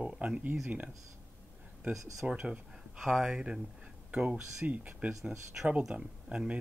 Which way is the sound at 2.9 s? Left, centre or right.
Centre.